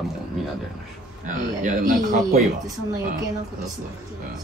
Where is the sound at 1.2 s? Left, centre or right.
Right.